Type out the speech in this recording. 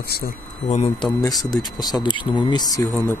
Воно там не сидить в посадочному місці, його не.